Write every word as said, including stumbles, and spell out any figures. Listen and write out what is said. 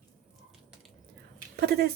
Patates.